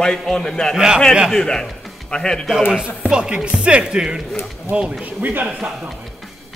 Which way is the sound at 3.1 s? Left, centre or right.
Centre.